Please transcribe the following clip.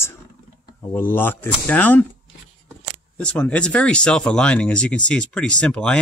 I will lock this down. This one, it's very self-aligning. As you can see, it's pretty simple. I